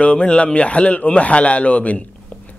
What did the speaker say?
Lam yaxlil uma xalaaloobin.